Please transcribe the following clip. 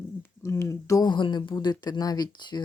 Довго не будете навіть.